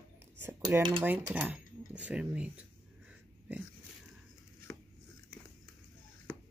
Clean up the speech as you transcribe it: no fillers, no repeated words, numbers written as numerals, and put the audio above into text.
Essa colher não vai entrar no fermento.